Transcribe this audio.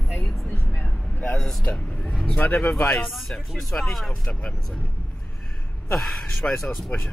Ja, jetzt nicht mehr. Ja, das ist der. Das war der Beweis. Der Fuß war nicht auf der Bremse. Ach, Schweißausbrüche.